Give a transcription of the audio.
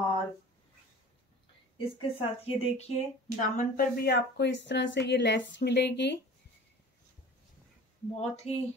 और इसके साथ ये देखिए दामन पर भी आपको इस तरह से ये लेस मिलेगी। बहुत ही।